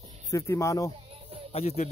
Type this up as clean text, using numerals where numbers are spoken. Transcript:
50 mono. I just did.